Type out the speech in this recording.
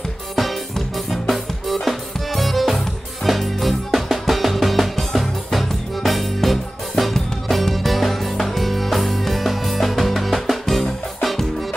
(no speech)